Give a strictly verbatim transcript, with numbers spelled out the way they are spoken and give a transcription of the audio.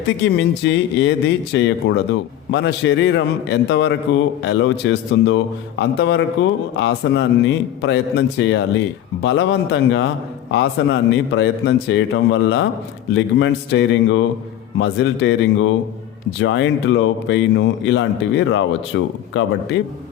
శక్తికి మించి ఏది చేయకూడదు. మన శరీరం ఎంతవరకు అలౌ చేస్తుందో అంతవరకు ఆసనాన్ని ప్రయత్నం చేయాలి. బలవంతంగా ఆసనాన్ని ప్రయత్నం చేయటం వల్ల లిగమెంట్స్ టేరింగు, మజిల్ టేరింగు, జాయింట్లో పెయిన్ ఇలాంటివి రావచ్చు. కాబట్టి.